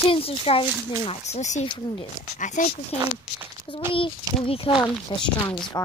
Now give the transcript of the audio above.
10 subscribers and 10 likes. Let's see if we can do that. I think we can, because we will become the strongest.